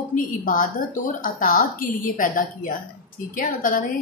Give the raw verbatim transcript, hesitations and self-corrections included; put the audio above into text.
अपनी इबादत और अताअत के लिए पैदा किया है। ठीक है, अल्लाह ताला ने।